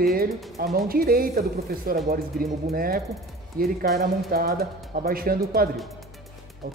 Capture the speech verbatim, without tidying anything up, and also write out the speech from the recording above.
A mão direita do professor agora esgrima o boneco e ele cai na montada, abaixando o quadril.